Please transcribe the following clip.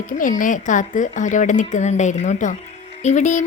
എന്നെ കാത്ത് അവരവിടെ നിൽക്കുന്നുണ്ടായിരുന്നു കേട്ടോ. ഇവിടെ ഈ